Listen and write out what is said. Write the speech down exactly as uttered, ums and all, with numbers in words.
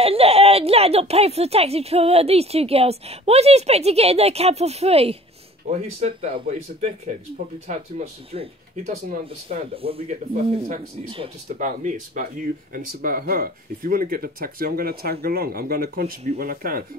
uh, lad not pay for the taxi for uh, these two girls? Why do you expect to get in their cab for free? Well, he said that, but he's a dickhead. He's probably had too much to drink. He doesn't understand that when we get the fucking taxi, it's not just about me, it's about you and it's about her. If you want to get the taxi, I'm going to tag along. I'm going to contribute when I can.